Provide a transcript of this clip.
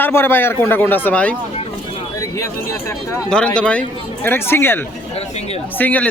তারপরে ভাই আর কোনটা কোনটা আছে ভাই? ধরেন তো ভাই, এটা সিঙ্গেল? সিঙ্গেল।